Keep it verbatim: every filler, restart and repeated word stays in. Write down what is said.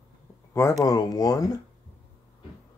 Five out of one?